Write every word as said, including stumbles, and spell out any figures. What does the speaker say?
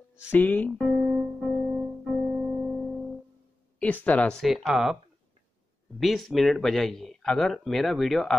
सी। इस तरह से आप बीस मिनट बजाइए। अगर मेरा वीडियो आप।